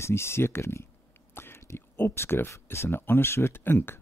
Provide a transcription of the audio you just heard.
Is nie seker nie. Die opskrif is in 'n ander soort ink.